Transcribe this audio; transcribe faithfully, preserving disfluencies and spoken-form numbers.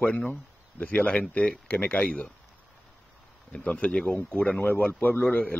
Cuernos, decía la gente que me he caído. Entonces llegó un cura nuevo al pueblo, el